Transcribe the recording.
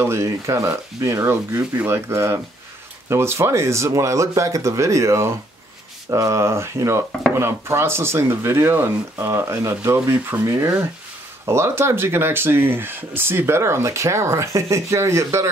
Really kind of being real goopy like that. Now what's funny is that when I look back at the video, you know, when I'm processing the video in Adobe Premiere, a lot of times you can actually see better on the camera. You can get better.